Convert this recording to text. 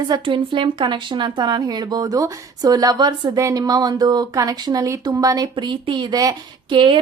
A twin flame connection ಅಂತ ನಾನು ಹೇಳ್ಬೋದು. ಸೊ ಲವರ್ಸ್ ಇದೆ, ನಿಮ್ಮ ಒಂದು ಕನೆಕ್ಷನ್ ಅಲ್ಲಿ ತುಂಬಾನೇ ಪ್ರೀತಿ ಇದೆ, ಕೇರ್.